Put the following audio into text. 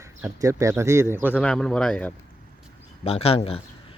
คัน7-8 นาทีนี่โฆษณามันบ่ได้ครับ บางครั้งก็